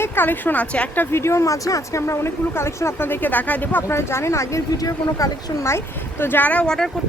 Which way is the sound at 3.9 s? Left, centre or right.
Left.